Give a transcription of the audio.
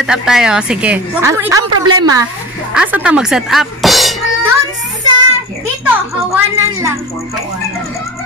Set up tayo. Sige. Ang problema, asa ta mag-set up? Doon sa dito, hawanan lang.